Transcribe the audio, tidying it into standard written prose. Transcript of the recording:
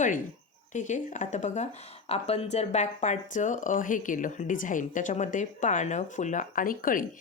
कळी. ठीक आहे. आता बघा, आपण जर बॅक पार्टचं हे केलं डिझाईन, त्याच्यामध्ये पानं, फुलं आणि कळी.